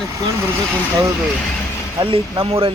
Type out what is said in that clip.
ಎತ್ಕೊಂಡು ಬರ್ಬೇಕು ಅಂತ. ಹೌದು, ಅಲ್ಲಿ ನಮ್ಮೂರಲ್ಲಿ.